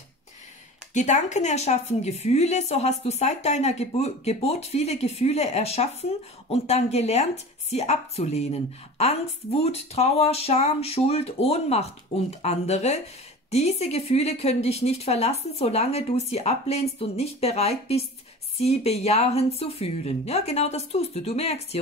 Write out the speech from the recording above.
Gedanken erschaffen Gefühle, so hast du seit deiner Geburt viele Gefühle erschaffen und dann gelernt, sie abzulehnen. Angst, Wut, Trauer, Scham, Schuld, Ohnmacht und andere. Diese Gefühle können dich nicht verlassen, solange du sie ablehnst und nicht bereit bist, sie bejahend zu fühlen. Ja, genau das tust du. Du merkst hier.